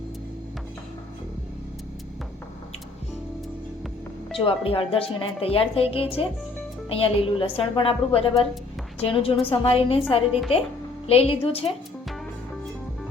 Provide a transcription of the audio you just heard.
જો આપણી હળદર છીણાઈને તૈયાર થઈ ગઈ છે. અહીંયા લીલું લસણ પણ આપણું બરાબર ઝીણું ઝીણું સમારીને સારી રીતે લઈ લીધું છે.